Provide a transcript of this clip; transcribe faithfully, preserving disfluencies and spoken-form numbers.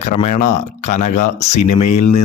ക്രമേണ കനക സിനിമയിൽ.